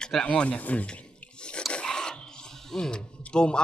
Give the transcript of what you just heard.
Cái nào ngon nhỉ? Ừ. Tôm.